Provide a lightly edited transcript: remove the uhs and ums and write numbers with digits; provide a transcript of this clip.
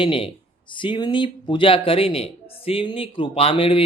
શિવની પૂજા કરીને શિવની કૃપા મેળવે.